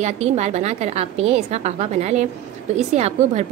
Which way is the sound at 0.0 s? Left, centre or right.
Right.